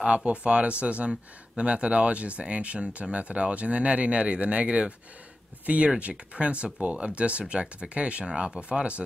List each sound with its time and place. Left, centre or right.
0.0 s speech: right
5.9 s speech: right